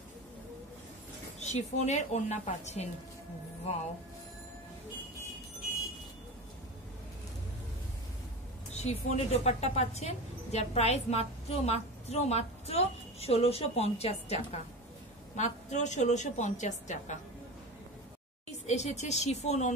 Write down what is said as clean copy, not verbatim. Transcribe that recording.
শিফনের ওড়না পাচ্ছেন। ওয়াও, শিফনের দোপাট্টা পাচ্ছেন, যার প্রাইস মাত্র মাত্র মাত্র 1650 টাকা, মাত্র 1650 টাকা। এসেছে শিফন।